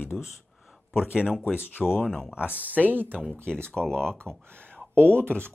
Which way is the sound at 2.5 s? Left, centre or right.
Right.